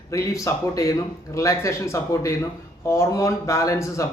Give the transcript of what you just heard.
Relief support ചെയ്യുന്നു, relaxation support ചെയ്യുന്നു, hormone balance.